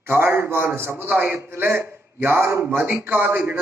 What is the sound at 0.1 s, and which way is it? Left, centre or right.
A man's voice, right.